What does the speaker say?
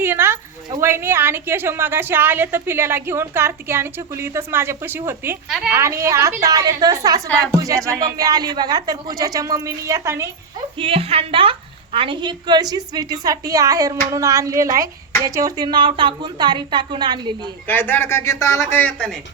ही ना वहिनी आणि केशव मगाशी आले तर पिल्याला घेऊन, कार्तिकी आणि छकुली इथंच माझ्यापाशी होती आणि आता आले तर सासूबाई पूजाची मम्मी आली बघा. तर पूजाच्या मम्मीनी येताना ही हांडा आणि ही कळशी स्वीटीसाठी आहेर म्हणून आणलेला आहे. याच्यावरती नाव टाकून तारीख टाकून आणलेली आहे. काय धडका घेता आला काय येताने?